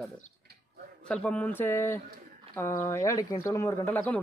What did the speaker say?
ಸ್ವಲ್ಪ ಮುಂಚೆ 2 quintal 3 quintal ಹಾಕೊಂಡು.